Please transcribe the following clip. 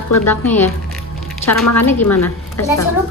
Ledaknya ya. Cara makannya gimana? Kasih tahu.